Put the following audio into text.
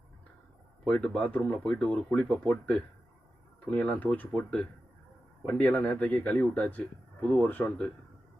போயிட்டு பாத்ரூமில் போயிட்டு ஒரு குளிப்பை போட்டு துணியெல்லாம் துவைச்சி போட்டு வண்டியெல்லாம் நேற்றைக்கே கழுவி விட்டாச்சு, புது வருஷம்ன்ட்டு.